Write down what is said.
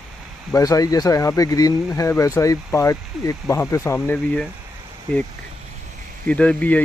वैसा ही जैसा यहाँ पे ग्रीन है वैसा ही पार्क एक वहाँ पे सामने भी है, एक इधर भी है।